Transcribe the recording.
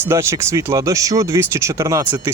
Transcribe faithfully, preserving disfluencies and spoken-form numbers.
Датчик світла, дощу, двісті чотирнадцять.